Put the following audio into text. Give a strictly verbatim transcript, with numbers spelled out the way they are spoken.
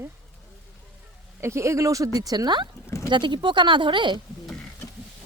এ- এগুলো ওষুধ দিচ্ছেন না, যাতে কি পোকা না ধরে?